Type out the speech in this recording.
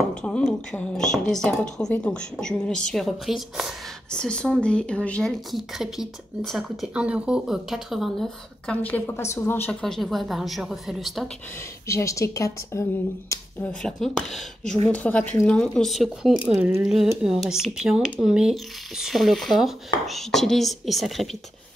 Longtemps, donc je les ai retrouvés, donc je me les suis reprise. Ce sont des gels qui crépitent. Ça coûtait 1,89 €. Comme je les vois pas souvent, à chaque fois que je les vois, ben, je refais le stock. J'ai acheté 4 flacons. Je vous montre rapidement. On secoue le récipient, on met sur le corps. J'utilise et ça crépite.